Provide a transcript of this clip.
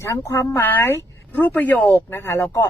ทั้งความหมายรูปประโยคนะคะ แล้วก็